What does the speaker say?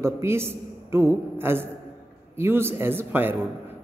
The piece to as use as firewood.